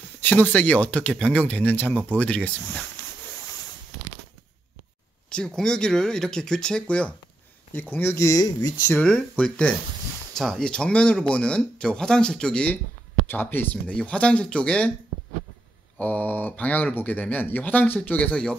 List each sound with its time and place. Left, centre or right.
0.2 s speech: left
1.4 s speech: left
5.6 s speech: centre
7.7 s speech: left
8.3 s speech: left
9.4 s speech: left
10.3 s speech: centre
13.3 s speech: left
13.8 s speech: left
16.0 s speech: left